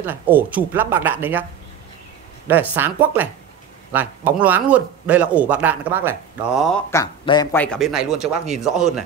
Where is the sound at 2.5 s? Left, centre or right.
Centre.